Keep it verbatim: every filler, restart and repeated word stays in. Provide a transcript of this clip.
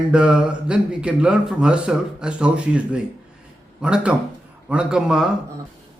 And uh, then we can learn from herself as to how she is doing. வணக்கம், வணக்கம்மா.